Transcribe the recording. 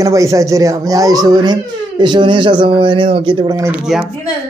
ഇങ്ങനെ പൈസ അയച്ചു തരിക. അപ്പൊ ഞാൻ യിഷുവിനെയും ഷസമോനെയും നോക്കിയിട്ട് ഇവിടെ ഇങ്ങനെ ഇരിക്കുക.